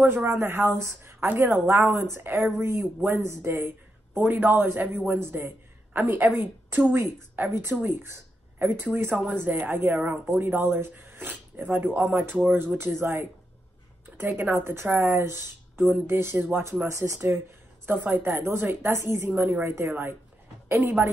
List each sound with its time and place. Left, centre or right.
0.0 s a woman's voice: right
10.4 s a woman's voice: right
16.8 s speech: right
17.8 s a woman's voice: right